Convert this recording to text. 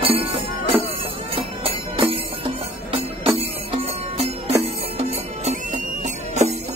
(no speech)